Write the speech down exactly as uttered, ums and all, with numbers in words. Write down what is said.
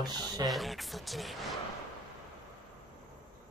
Shit.